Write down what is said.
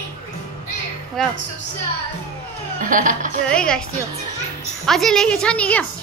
यो है गाइस, यो अझै लेखेको छ नि क्या।